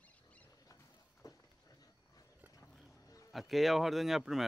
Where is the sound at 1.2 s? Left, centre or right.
Left.